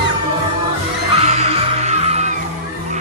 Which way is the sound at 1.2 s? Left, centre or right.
Centre.